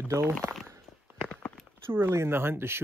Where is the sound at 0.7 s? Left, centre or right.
Right.